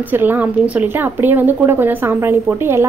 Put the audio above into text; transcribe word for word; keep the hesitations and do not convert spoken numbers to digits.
காமிச்சிடலாம் அப்படின்னு சொல்லிட்டு அப்படியே வந்து கூட கொஞ்சம் சாம்பிராணி போட்டு எல்லா.